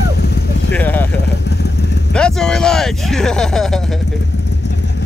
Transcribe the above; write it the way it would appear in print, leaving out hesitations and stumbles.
Yeah. That's what we like. Yeah.